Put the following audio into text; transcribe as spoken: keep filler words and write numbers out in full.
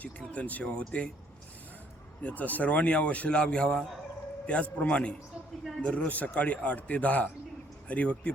कीर्तन सेवा होते, याचा सर्वांनी अवश्य लाभ घ्यावा. त्याचप्रमाणे दररोज सकाळी आठ ते दहा हरिभक्ती.